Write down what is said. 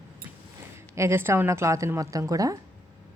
Extra ఉన్న క్లాత్ని మొత్తం కూడా.